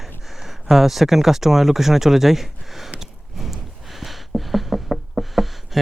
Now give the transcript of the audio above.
Second customer লোকেশনে চলে যাই।